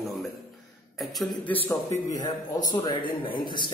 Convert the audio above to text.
Actually, this topic we have also read in 9th standard.